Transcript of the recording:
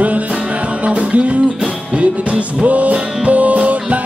Running round on you, give me just one more.